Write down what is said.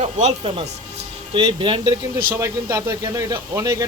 World famous. তো এই ব্র্যান্ডের কিন্তু সবাই কিন্তু আতর কেন, এটা অনেক।